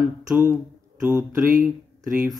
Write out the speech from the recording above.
2 2 3 3.